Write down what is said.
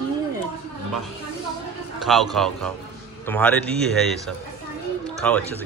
वाह, खाओ खाओ खाओ, तुम्हारे लिए है ये सब, खाओ अच्छे से।